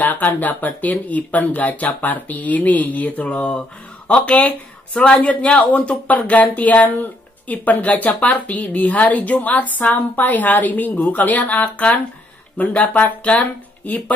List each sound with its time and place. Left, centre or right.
0.0 s a man's voice: left